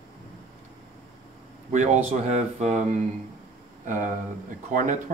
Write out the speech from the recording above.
We also have a core network.